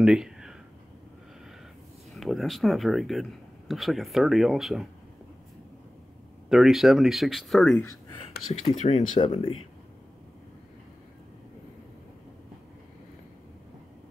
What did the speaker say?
Boy, that's not very good. Looks like a 30 also. 30, 76, 30, 63, and 70.